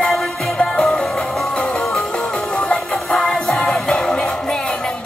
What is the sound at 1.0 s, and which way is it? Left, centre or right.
Music, centre.